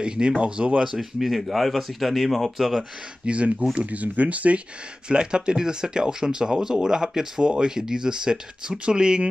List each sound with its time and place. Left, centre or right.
0.0 s speech: right
0.9 s speech: centre
3.3 s speech: right
5.0 s speech: right